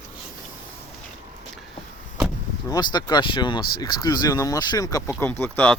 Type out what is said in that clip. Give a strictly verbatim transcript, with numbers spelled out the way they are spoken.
Ось така ще у нас ексклюзивна машинка по комплектації.